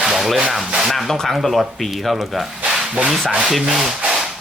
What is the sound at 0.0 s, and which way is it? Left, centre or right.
Rub, centre.